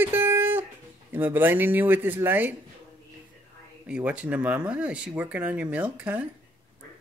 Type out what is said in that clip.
Girl. Am I blinding you with this light? Are you watching the mama? Is she working on your milk, huh?